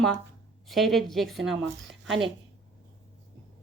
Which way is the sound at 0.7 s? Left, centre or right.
Centre.